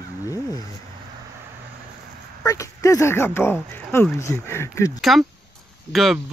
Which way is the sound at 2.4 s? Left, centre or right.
Centre.